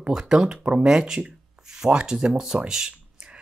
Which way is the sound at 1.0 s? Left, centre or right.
Centre.